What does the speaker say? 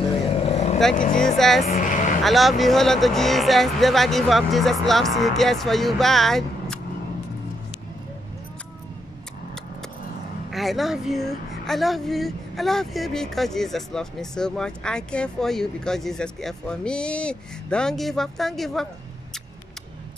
Thank you, Jesus. I love you. Hold on to Jesus. Never give up. Jesus loves you. He cares for you. Bye. I love you. I love you. I love you because Jesus loves me so much. I care for you because Jesus cares for me. Don't give up. Don't give up.